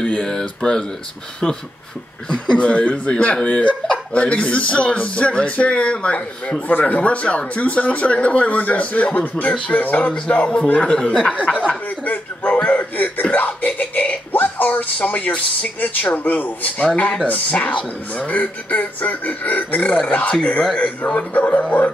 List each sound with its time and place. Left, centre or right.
0.0 s speech: centre
12.0 s speech: left